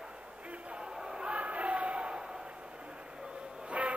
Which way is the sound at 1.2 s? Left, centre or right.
Right.